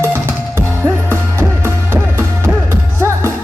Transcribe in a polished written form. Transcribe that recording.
เฮ้เฮ้เฮ้เฮ้ชะ